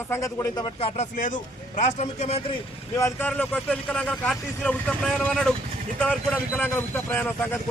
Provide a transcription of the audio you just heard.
సంగతి కూడా ఇంతవరకు అడ్రస్ లేదు. రాష్ట్ర ముఖ్యమంత్రి మేము అధికారంలోకి వస్తే వికలాంగులకు ఆర్టీసీలో ఉచిత ప్రయాణం అన్నాడు. ఇంతవరకు కూడా వికలాంగుల ఉచిత ప్రయాణం సంగతి.